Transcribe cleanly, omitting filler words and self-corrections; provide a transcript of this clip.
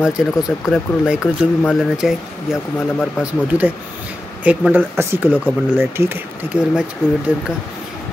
हमारे चैनल को सब्सक्राइब करो, लाइक करो। जो भी माल लेना चाहे ये आपको माल हमारे पास मौजूद है। एक बंडल 80 किलो का बंडल है, ठीक है। Thank you very much पूरे दिन का।